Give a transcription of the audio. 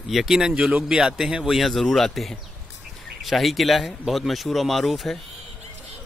यकीनन जो लोग भी आते हैं वो यहाँ ज़रूर आते हैं। शाही किला है, बहुत मशहूर और मारूफ़ है।